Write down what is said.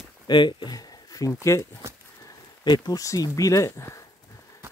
E finché è possibile.